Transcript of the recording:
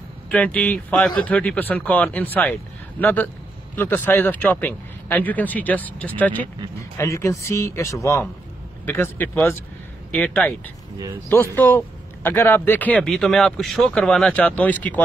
25 to 30% corn inside. Now look the size of chopping, and you can see, just touch it, and you can see it's warm because it was airtight. Yes. दोस्तों, अगर आप देखें अभी तो मैं आपको show करवाना चाहता हूं इसकी।